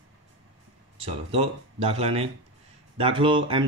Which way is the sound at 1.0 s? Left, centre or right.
Centre.